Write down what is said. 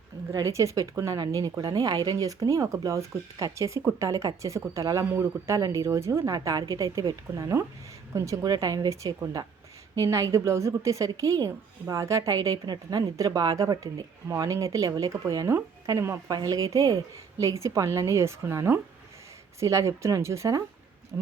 Ready చేసి పెట్టుకున్నాను అన్నీ కూడా. ఐరన్ చేసుకుని ఒక బ్లౌజ్ కట్ చేసి కుట్టాలి, కట్ చేసి కుట్టాలి, అలా 3 కుట్టాలండి ఈరోజు నా టార్గెట్ అయితే పెట్టుకున్నాను. కొంచెం కూడా టైం వేస్ట్ చేయకుండా. నిన్న 5 బ్లౌజులు కుట్టేసరికి బాగా టైర్డ్ అయిపోయినట్టున్నా, నిద్ర బాగా పట్టింది. మార్నింగ్ అయితే లేవలేకపోయాను, కానీ ఫైనల్గా అయితే లెగిసి పనులన్నీ చేసుకున్నాను. సో ఇలా చెప్తున్నాను చూసారా.